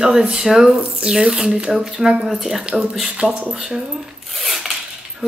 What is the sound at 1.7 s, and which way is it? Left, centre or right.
Speech, centre.